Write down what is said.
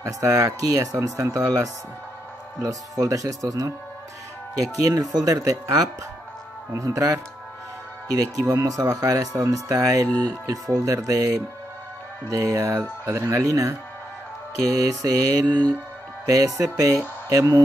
Hasta aquí, hasta donde están todas los folders estos, ¿no? Y aquí en el folder de app vamos a entrar. Y de aquí vamos a bajar hasta donde está el folder de adrenalina, que es el PSP.